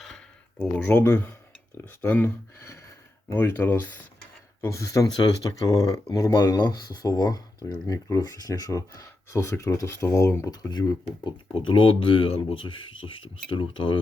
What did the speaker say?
położony. To jest ten. No i teraz konsystencja jest taka normalna, sosowa, tak jak niektóre wcześniejsze sosy, które testowałem, podchodziły pod lody albo coś w tym stylu. Ta